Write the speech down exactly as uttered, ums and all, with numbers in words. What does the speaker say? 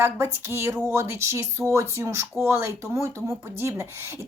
Як батьки, родичі, соціум, школа і тому, і тому подібне. І